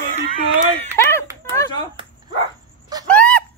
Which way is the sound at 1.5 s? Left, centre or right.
Centre.